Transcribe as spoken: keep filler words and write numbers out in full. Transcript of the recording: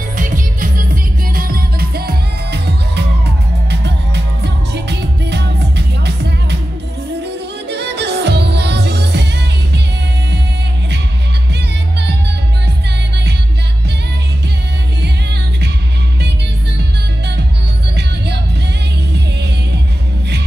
To keep this a secret I never tell. But don't you keep it all to yourself. So won't you take it? I feel like for the first time I am not faking. Fingers on my buttons and now you're playing.